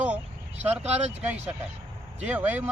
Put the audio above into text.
તો સરકાર જ કહી શકાય. જે વય.